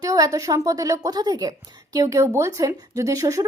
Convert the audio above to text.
এত সম্পদ এলো কোথা থেকে? কেউ কেউ বলছেন, যদি শ্বশুর।